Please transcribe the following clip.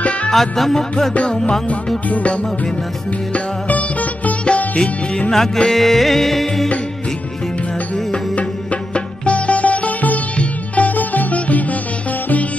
අද මොකද මං දුටුවම වෙනස් වෙලා. හිච්චි නගේ හිච්චි නගේ.